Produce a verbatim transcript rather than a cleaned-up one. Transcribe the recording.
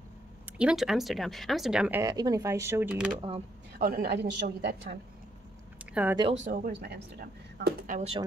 Even to Amsterdam. Amsterdam, uh, even if I showed you, um, oh no, no, I didn't show you that time. Uh, they also, where is my Amsterdam? Um, I will show.